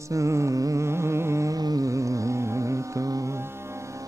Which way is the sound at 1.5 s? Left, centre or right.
Right.